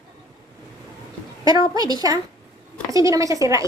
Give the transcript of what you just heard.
Pero pwede siya. Kasi hindi naman siya sira eh.